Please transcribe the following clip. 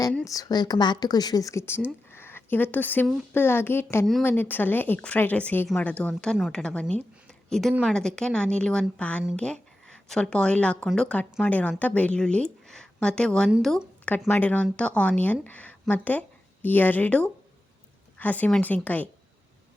Friends, welcome back to Khushvi's Kitchen. ಇವತ್ತು ಸಿಂಪಲಾಗಿ 10 ಮಿನಿಟ್ಸಲ್ಲೇ egg fried rice ಹೇಗೆ ಮಾಡೋದು ಅಂತ ನೋಡೋಣ ಬನ್ನಿ. ಇದನ್ನು ಮಾಡೋದಕ್ಕೆ ನಾನಿಲ್ಲಿ ಒಂದು ಪ್ಯಾನ್ಗೆ ಸ್ವಲ್ಪ ಆಯಿಲ್ ಹಾಕ್ಕೊಂಡು ಕಟ್ ಮಾಡಿರೋಂಥ ಬೆಳ್ಳುಳ್ಳಿ ಮತ್ತು ಒಂದು ಕಟ್ ಮಾಡಿರೋಂಥ ಆನಿಯನ್ ಮತ್ತು 2 ಹಸಿಮೆಣಸಿನ್ಕಾಯಿ.